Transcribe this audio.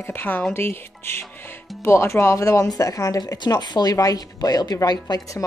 Like £1 each. But I'd rather the ones that are kind of, it's not fully ripe, but it'll be ripe like tomorrow.